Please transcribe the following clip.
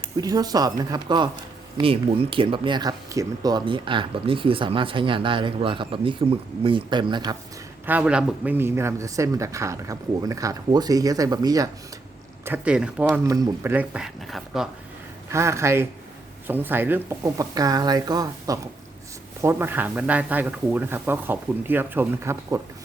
วิธีทดสอบนะครับก็นี่หมุนเขียนแบบนี้ครับเขียนเป็นตัวแบบนี้แบบนี้คือสามารถใช้งานได้เลยครับแบบนี้คือหมึกมีเต็มนะครับ ถ้าเวลาหมึกไม่มีเวลามันจะเส้นมันจะขาดนะครับ หัวมันจะขาดหัวสีเขียใส่แบบนี้จะ ชัดเจนนะครับเพราะว่ามันหมุนเป็นเลข8นะครับ ก็ ถ้าใคร สงสัยเรื่องปากกาอะไรก็ตอบ โพสต์มาถามกันได้ใต้กระทู้นะครับ ก็ขอบคุณที่รับชมนะครับ กด